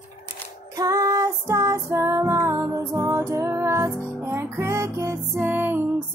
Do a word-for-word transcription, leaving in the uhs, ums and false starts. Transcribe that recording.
'Cause stars fell on those old roads and crickets sing.